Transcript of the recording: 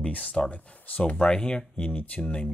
Be started. So right here, you need to name